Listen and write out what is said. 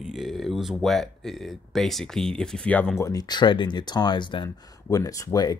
It was wet. Basically, if you haven't got any tread in your tires, then when it's wet, it